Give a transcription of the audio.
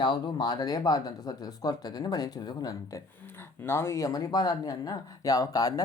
ಯಾವುದು ಮಾಡಲೇಬಾರ್ದು ಅಂತ ಸಹ ತಿಳಿಸ್ಕೊಡ್ತಾ ಇದ್ದೇನೆ. ಬನ್ನಿ ತಿಳಿದುಕೊಳ್ಳೋಣಂತೆ. ನಾವು ಈ ಯಮದೀಪಾರಾಧನೆಯನ್ನು ಯಾವ ಕಾರಣ.